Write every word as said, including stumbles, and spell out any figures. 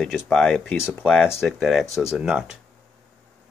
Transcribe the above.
Just buy a piece of plastic that acts as a nut.